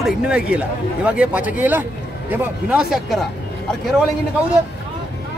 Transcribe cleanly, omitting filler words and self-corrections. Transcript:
ඉන්නවා කියලා. ඒ වගේ පච කියලා එහෙම විනාශයක් කරා. අර කෙරවලෙන් ඉන්නේ කවුද?